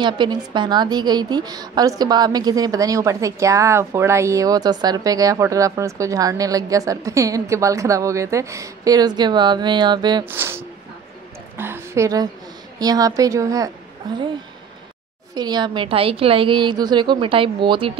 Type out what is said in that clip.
यहाँ पे रिंग्स पहना दी गई थी। और उसके बाद में किसी ने पता नहीं ऊपर से क्या फोड़ा ये वो, तो सर पे गया, फोटोग्राफर उसको झाड़ने लग गया सर पे, इनके बाल ख़राब हो गए थे। फिर उसके बाद में यहाँ पे फिर यहाँ पे जो है, अरे फिर यहाँ मिठाई खिलाई गई एक दूसरे को। मिठाई बहुत ही।